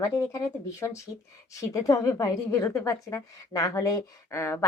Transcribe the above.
আমাদের এখানে তো ভীষণ শীত, শীতে তো আমি বাইরে বেরোতে পারছি না, না হলে।